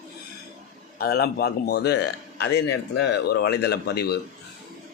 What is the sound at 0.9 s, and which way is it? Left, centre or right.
Speech, left.